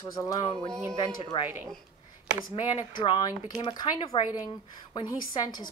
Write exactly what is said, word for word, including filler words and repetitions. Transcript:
Was alone when he invented writing. His manic drawing became a kind of writing when he sent his.